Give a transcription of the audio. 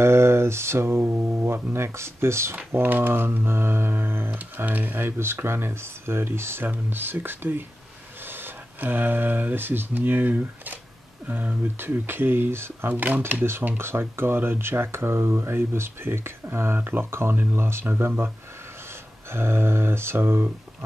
So what next? This one, a Abus Granit 3760. This is new with two keys. I wanted this one because I got a Jacko Abus pick at LockCon in last November. So